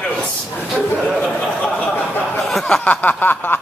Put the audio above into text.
Notes.